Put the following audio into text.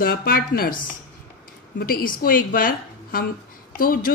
The partners. बेटे इसको एक बार हम तो जो।